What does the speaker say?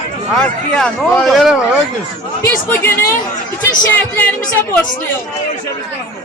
Arkiya ne oldu? Biz bugünü bütün şəhidlərimizə borcluyuq.